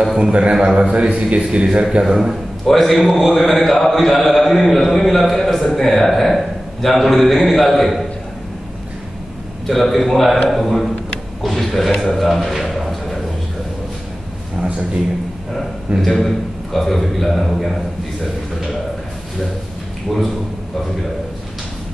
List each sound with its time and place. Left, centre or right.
0.0 s a man's voice: centre
2.0 s a man's voice: centre
2.6 s a man's voice: centre
9.7 s a man's voice: centre
11.4 s a sound: centre
12.0 s speech: centre
16.0 s a man's voice: centre
20.1 s a man's voice: centre